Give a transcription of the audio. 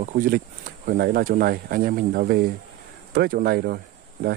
Khu du lịch. Hồi nãy là chỗ này, anh em mình đã về tới chỗ này rồi. Đây.